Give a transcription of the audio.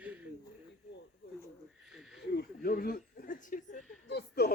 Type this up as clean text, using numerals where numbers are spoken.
Я вже.